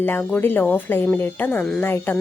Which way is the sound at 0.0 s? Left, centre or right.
Left.